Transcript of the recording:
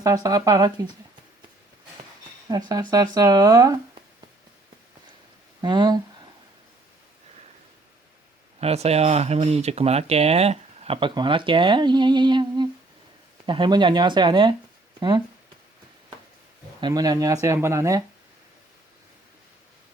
알았어, 아빠 안 할게, 이제. 알았어, 알았어, 알았어. 응. 알았어요. 할머니 이제 그만할게. 아빠 그만할게. 예. 할머니 안녕하세요, 안 해? 응? 할머니 안녕하세요 한번 안 해?